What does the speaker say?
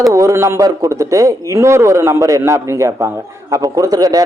ஒரு நம்பர் கொடுத்துட்டு இன்னொரு ஒரு நம்பர் என்ன அப்படின்னு கேட்பாங்க. அப்போ கொடுத்துருக்க.